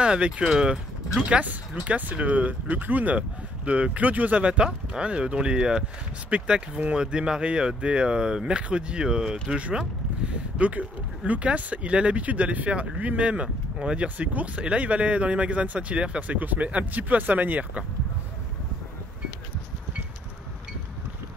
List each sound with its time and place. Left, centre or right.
0.0 s speech: centre